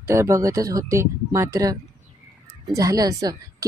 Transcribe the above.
तर बघतच होते. मात्र झालं असं की.